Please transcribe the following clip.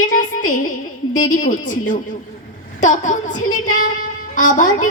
আসতে দেরি করছিল। তখন ছেলেটা আবার।